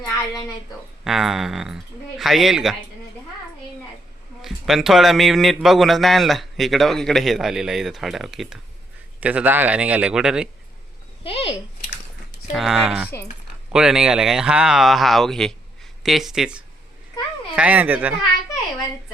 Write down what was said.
आला नाही तो. हा, हा येईल का? हा, येणार. पण थोडा मी नीट बघूनच नाही आणला. इकडं बघ, इकडे हे झालेलं आहे इथं थोडा इथं त्याचा धागा निघालाय. कुठे रे? हे. हा. कुठे निघालाय काय? हा हा हा, ओके, तेच तेच. काय नाही. काय नाही त्याचं? हा, काय वरचा.